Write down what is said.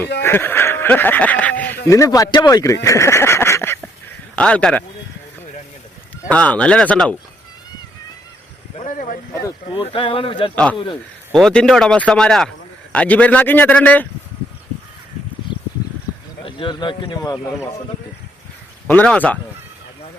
നിന്ന് പറ്റ പോയിക്കണ് ആ ആൾക്കാരാ. ആ നല്ല രസമുണ്ടാവും. ആ പോത്തിന്റെ ഉടമസ്ഥന്മാരാ. അജ്ജി പെരുന്നാക്ക് ഇനി എത്രയുണ്ട്? 1.5 മാസാ.